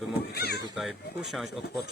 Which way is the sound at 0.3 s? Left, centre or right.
Left.